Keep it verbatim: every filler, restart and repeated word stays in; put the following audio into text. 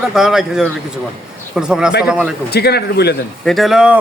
তারা রাখে যাবে কিছু কোনো সময়। আসসালামু আলাইকুম। ঠিকানাটা বলে দেন। এটা হলো।